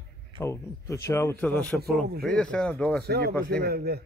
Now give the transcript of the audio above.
A tu će auto da se polom. Ide se na dole, siđi pa snimi.